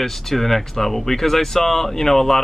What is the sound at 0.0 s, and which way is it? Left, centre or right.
Speech, centre.